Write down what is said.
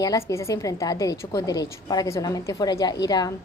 Las piezas enfrentadas derecho con derecho para que solamente fuera ya ir a